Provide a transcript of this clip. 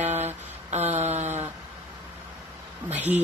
Mahiya.